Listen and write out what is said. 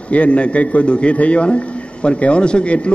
એ કંઈક કોઈ દુઃખી થઈ જવાના. પણ કહેવાનું શું કે એટલું.